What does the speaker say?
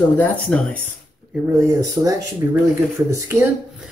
So that's nice. It really is. So that should be really good for the skin.